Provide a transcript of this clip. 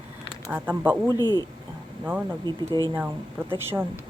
Tambauli, no? Nagbibigay ng protection.